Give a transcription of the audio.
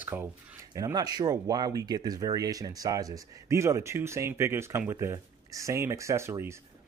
And I'm not sure why we get this variation in sizes. These are the two same figures, come with the same accessories.